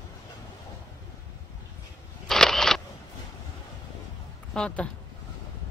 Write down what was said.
나왔다.